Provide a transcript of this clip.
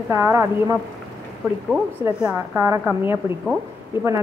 காரம் அதிகமாக பிடிக்கும், சிலருக்கு காரம் கம்மியாக பிடிக்கும். இப்போ.